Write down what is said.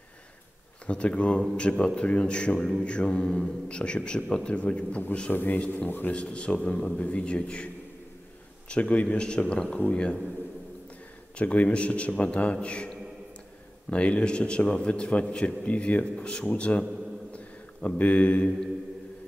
Dlatego przypatrując się ludziom, trzeba się przypatrywać błogosławieństwom Chrystusowym, aby widzieć, czego im jeszcze brakuje, czego im jeszcze trzeba dać, na ile jeszcze trzeba wytrwać cierpliwie w posłudze, aby